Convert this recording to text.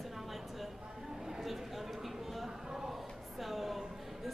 And I like to lift other people up. So this